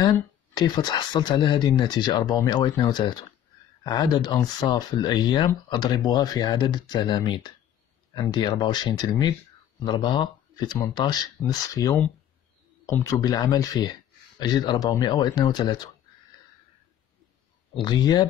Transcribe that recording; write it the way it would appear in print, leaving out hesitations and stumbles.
الآن كيف تحصلت على هذه النتيجة 432؟ عدد أنصاف الأيام أضربها في عدد التلاميذ، عندي 24 تلميذ نضربها في 18 نصف يوم قمت بالعمل فيه، أجد 432. الغياب.